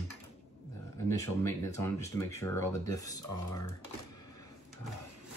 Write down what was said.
Initial maintenance on it just to make sure all the diffs are